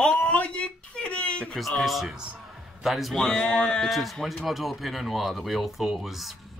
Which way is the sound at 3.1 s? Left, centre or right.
Centre.